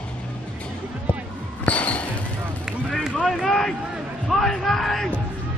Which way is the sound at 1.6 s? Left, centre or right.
Left.